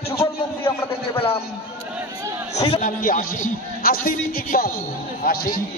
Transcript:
যুগলবন্দি আমরা দেখতে পেলাম। নাম কি? আশিক। আসিফ ইকবাল। আশিক।